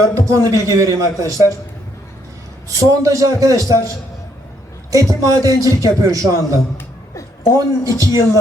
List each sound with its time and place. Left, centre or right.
0.1 s a man's voice: right
2.7 s a man's voice: right